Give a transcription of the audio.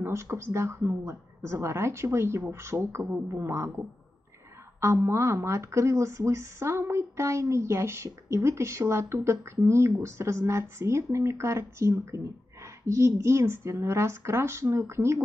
Немножко вздохнула, заворачивая его в шелковую бумагу. А мама открыла свой самый тайный ящик и вытащила оттуда книгу с разноцветными картинками. Единственную раскрашенную книгу.